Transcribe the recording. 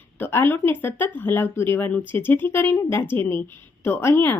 તો આ લોટને સતત હલાવતું રહેવાનું છે, જેથી કરીને દાજે નહીં. તો અહીંયા